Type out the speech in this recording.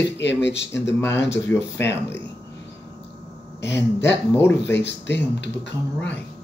Image in the minds of your family, and that motivates them to become right.